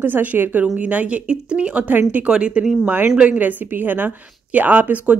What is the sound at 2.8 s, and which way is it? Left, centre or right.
A woman's voice, right.